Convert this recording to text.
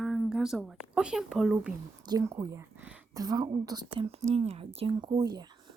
Zaangażować. 8 polubień, dziękuję. 2 udostępnienia, dziękuję.